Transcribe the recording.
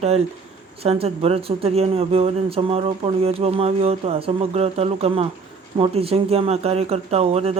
સાંસદ ભરત સુતરિયાને અભિવાદન સમારોહ પણ યોજવામાં આવ્યો હતો. આ સમગ્ર તાલુકામાં મોટી સંખ્યામાં કાર્યકર્તાઓ, હોદ્દેદારો.